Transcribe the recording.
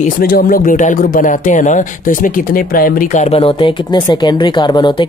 इसमें जो हम लोग ब्यूटाइल ग्रुप बनाते हैं ना, तो इसमें कितने प्राइमरी कार्बन होते हैं, कितने सेकेंडरी कार्बन होते हैं,